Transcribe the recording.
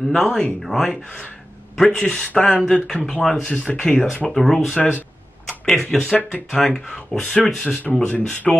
9, right? British standard compliance is the key. That's what the rule says. If your septic tank or sewage system was installed